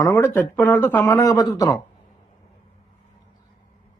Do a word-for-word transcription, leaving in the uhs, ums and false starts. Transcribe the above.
మనం కూడా చచ్చిపోయిన వాళ్ళతో సమానంగా బతుకుతున్నాం.